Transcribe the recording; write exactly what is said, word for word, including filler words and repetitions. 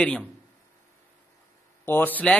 और स्लैश।